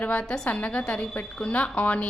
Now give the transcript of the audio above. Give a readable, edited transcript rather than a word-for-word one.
తర్వాత సన్నగా తరిగి పెట్టుకున్న ఆనియన్.